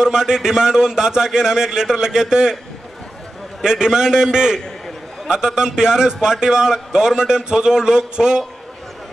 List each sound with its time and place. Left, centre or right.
0.0 s a man's voice: centre
3.6 s a man's voice: centre